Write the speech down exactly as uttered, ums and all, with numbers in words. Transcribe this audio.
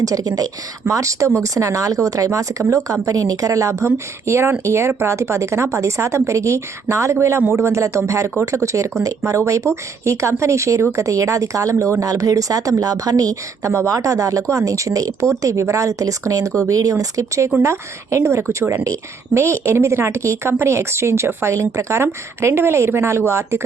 జరిగింది. మార్చితో ముగిసిన నాలుగవ త్రైమాసికంలో కంపెనీ నికర లాభం year on year ప్రాతిపదికన పది శాతం పెరిగి నాలుగు వేల మూడు వందల తొంభై ఆరు కోట్లకు చేరుకుంది. మరోవైపు ఈ కంపెనీ షేరు గత ఏడాది కాలంలో నలభై ఏడు శాతం లాభాన్ని తమ వాటాదారులకు అందించింది. పూర్తి వివరాలు తెలుసుకునేందుకు వీడియోను స్కిప్ చేయకుండా ఎండ్ వరకు చూడండి. మే ఎనిమిది నాటికి company exchange filing ప్రకారం రెండు వేల ఇరవై నాలుగు ఆర్థిక.